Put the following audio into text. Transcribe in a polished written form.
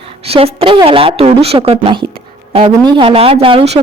शस्त्रे ह्याला तोडू शकत नाहीत, अग्नी ह्याला जाळू शकत.